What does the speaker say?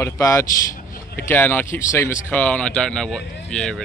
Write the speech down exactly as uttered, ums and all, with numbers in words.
The badge. Again, I keep seeing this car and I don't know what year it